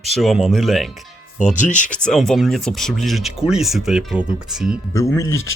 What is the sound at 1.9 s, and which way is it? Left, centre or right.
Speech, centre.